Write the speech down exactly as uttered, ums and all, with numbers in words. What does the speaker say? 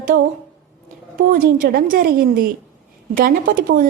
పూజించడం జరిగింది. గణపతి పూజ.